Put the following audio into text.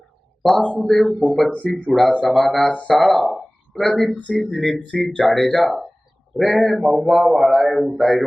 વાસુદેવ ભૂપતસિંહ ચુડાસમાના શાળા પ્રદીપસિંહ દિલીપસિંહ જાડેજા રહે મહુવાવાળાએ ઉતાર્યો.